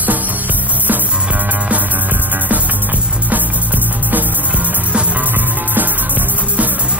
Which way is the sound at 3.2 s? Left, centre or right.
Right.